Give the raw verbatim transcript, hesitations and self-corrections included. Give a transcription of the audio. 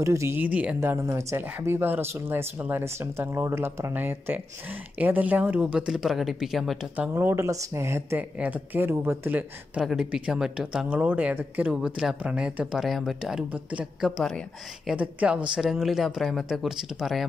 ഒരു രീതി എന്താണെന്ന് വെച്ചാൽ, ഹബീബ റസൂലുള്ളാഹി സ്വല്ലല്ലാഹി അലൈഹി വസല്ലം തങ്ങളോടുള്ള പ്രണയത്തെ ഏതെല്ലാം രൂപത്തിൽ പ്രകടിപ്പിക്കാൻ പറ്റുമോ, തങ്ങളോടുള്ള സ്നേഹത്തെ ഏതൊക്കെ രൂപത്തിൽ പ്രകടിപ്പിക്കാൻ പറ്റുമോ, തങ്ങളോട് ഏതൊക്കെ രൂപത്തിൽ ആ പ്രണയത്തെ പറയാൻ പറ്റുമോ ആ രൂപത്തിലൊക്കെ പറയാം, ഏതൊക്കെ അവസരങ്ങളിൽ ആ പ്രേമത്തെക്കുറിച്ചിട്ട് പറയാൻ.